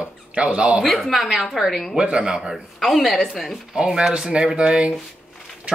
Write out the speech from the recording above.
That was all her. With my mouth hurting. With my mouth hurting. On medicine. On medicine, everything.